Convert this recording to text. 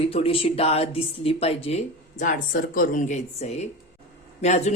थोडीशी डाळ दिसली पाहिजे, जाडसर करून घ्यायचं आहे. मी अजून.